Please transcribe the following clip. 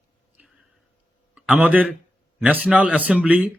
আমাদের national assembly.